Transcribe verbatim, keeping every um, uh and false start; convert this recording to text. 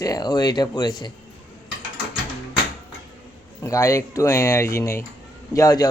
ও এটা পড়েছে, গায়ে একটু এনার্জি নেই। যাও যাও।